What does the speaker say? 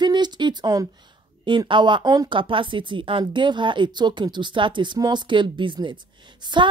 Finished it on in our own capacity and gave her a token to start a small-scale business.